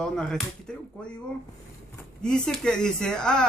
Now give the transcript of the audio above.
Una red. Aquí trae un código. Dice que dice, ah,